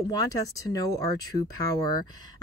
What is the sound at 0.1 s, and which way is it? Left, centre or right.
Speech, centre.